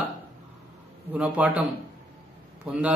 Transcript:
గుణపాఠం పొందాలి.